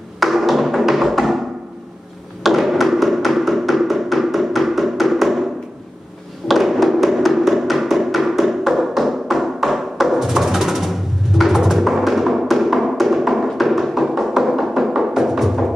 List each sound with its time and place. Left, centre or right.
0.2 s music: centre
2.4 s music: centre
6.4 s music: centre